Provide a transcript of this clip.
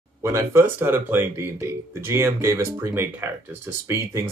When I first started playing D&D, the GM gave us pre-made characters to speed things